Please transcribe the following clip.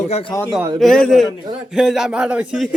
খাওয়া দাওয়া। এই যে আমি আটা পাইছি।